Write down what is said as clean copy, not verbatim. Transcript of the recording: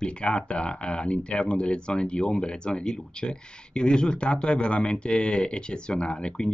Applicata all'interno delle zone di ombra e le zone di luce, il risultato è veramente eccezionale. Quindi.